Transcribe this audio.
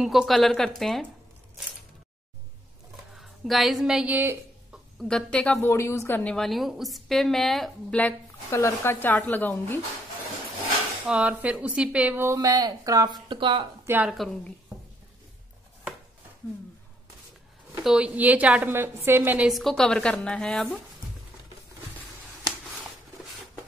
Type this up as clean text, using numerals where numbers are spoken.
को कलर करते हैं। गाइज मैं ये गत्ते का बोर्ड यूज करने वाली हूँ, उस पे मैं ब्लैक कलर का चार्ट लगाऊंगी और फिर उसी पे वो मैं क्राफ्ट का तैयार करूंगी। तो ये चार्ट से मैंने इसको कवर करना है अब।